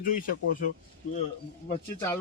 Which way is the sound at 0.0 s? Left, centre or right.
Left.